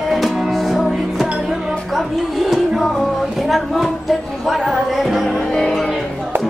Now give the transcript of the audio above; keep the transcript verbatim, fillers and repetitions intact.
Solitario los caminos y en el monte tus varales.